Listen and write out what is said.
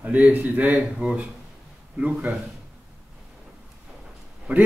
Har læst i dag hos Lukas. Og det